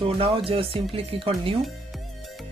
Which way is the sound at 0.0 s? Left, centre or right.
Right.